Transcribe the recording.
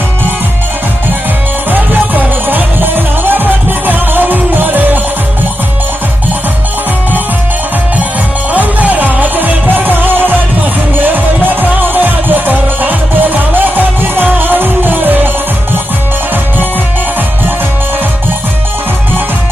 આજે પરધાન બોલાવે પંડિત આવ્યા રે. આવ્યા રાજને દરબાર, રાજમાં સુરે પડ્યા કામ. આજે પરધાન બોલાવે પંડિત આવ્યા રે.